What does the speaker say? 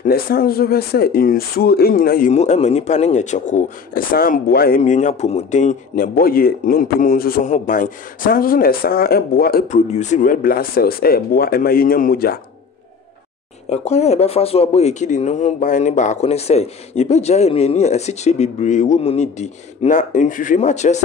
Na ɛsan nso hwɛ sɛ nsuo nnyina yɛn mu ma nipa no nyɛ kyɛkoo. Ɛsan boa yɛn ma yɛnya apɔmuden na ɛbɔ yɛn nnompe mu nso so ho ban. San nso so na ɛsan boa produce red blood cells, ɛboa ma yɛnya mogya. Ɛkwan a yɛbɛfa so abɔ yɛn kidney no ho ban ne baako ne sɛ yɛbɛgyae nnuane a asikyire bebree wɔ mu no di. Na nhwehwɛmu akyerɛ sɛ.